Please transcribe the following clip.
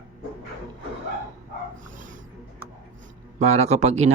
Para kapag